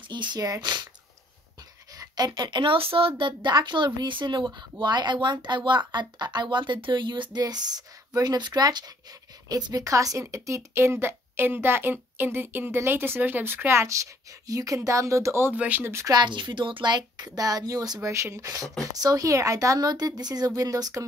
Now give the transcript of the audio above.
Easier. And also the actual reason why I wanted to use this version of Scratch, it's because in the latest version of Scratch, you can download the old version of Scratch if you don't like the newest version. So here I downloaded. This is a Windows.